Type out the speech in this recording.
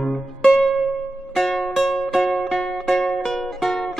(no speech)